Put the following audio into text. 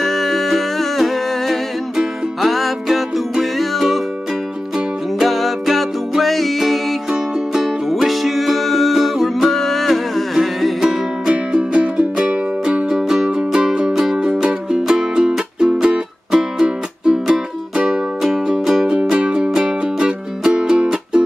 I've got the will and I've got the way. I wish you were mine.